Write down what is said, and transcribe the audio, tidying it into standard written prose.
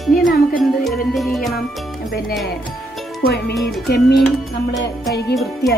ഇനി നമുക്ക് എന്ത് ചെയ്യണം? പിന്നെ ചെമ്മീൻ നമ്മൾ കഴുകി വൃത്തിയാക്കി.